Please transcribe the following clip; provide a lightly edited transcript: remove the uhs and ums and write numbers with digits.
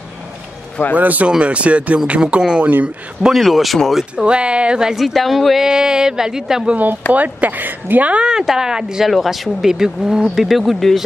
Voilà. Wana songo merci ete moki mokongo oni boni Laura Chou Mawete. Ouais, vas-y Tambwe, vas-y Tambwe mon pote. Bien, t'as déjà Laura Chou, bébé goût déjà.